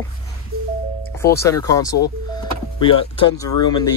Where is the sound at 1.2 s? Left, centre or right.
Centre.